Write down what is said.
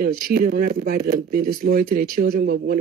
They done cheated on everybody, done been disloyal to their children, but when